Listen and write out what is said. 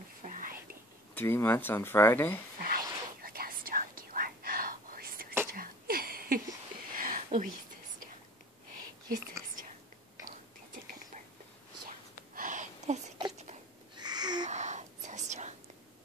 Friday. 3 months on Friday? Friday. Look how strong you are. Oh, he's so strong. Oh, he's so strong. You're so strong. Oh, that's a good burp. Yeah. That's a good burp. So strong.